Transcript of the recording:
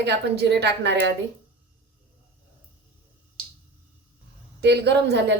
आपण जिरे टाकणार आहे आधी. तेल गरम झालेलं.